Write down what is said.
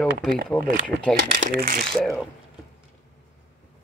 Show people that you're taking care of yourself.